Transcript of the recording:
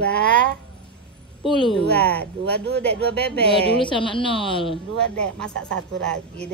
Dua. 10. Dua, dua dulu, Dek, dua bebek. Dua dulu sama nol. Dua, Dek, masa satu lagi.